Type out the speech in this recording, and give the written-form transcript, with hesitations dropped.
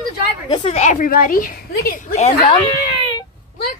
This is everybody. Look at And look.